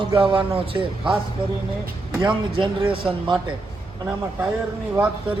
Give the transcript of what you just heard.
મગાવવાનો છે, ખાસ કરીને યંગ જનરેશન માટે. અને આમાં ટાયરની વાત કરીએ.